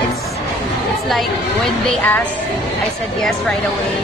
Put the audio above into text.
It's like when they asked, I said yes right away.